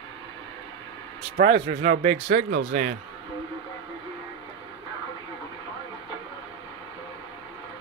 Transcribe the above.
Surprised there's no big signals in.